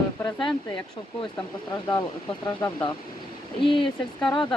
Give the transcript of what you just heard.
Презенти, якщо в когось там постраждав дах. І сільська рада.